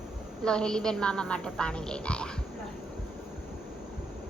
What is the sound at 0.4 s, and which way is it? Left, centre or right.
A woman's voice, centre.